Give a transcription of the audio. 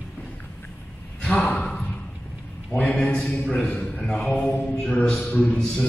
Kant, Moyamensing Prison, and the whole jurisprudence system.